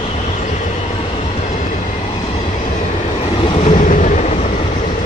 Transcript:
(no speech)